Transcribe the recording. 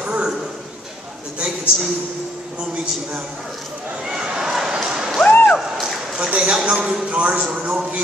Heard that they could see Momiji Mountain. But they had no guitars or no piano.